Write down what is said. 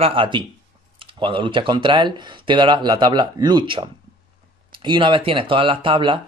A ti. Cuando luchas contra él, te dará la tabla lucha. Y una vez tienes todas las tablas,